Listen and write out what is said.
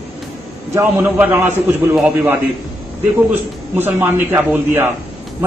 जाओ मुनव्वर राणा से कुछ बुलवाओ विवादित, देखो उस मुसलमान ने क्या बोल दिया।